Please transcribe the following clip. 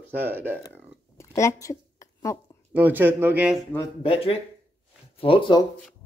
Upside down. Electric. Oh. No chest, no gas, no battery. Floats though.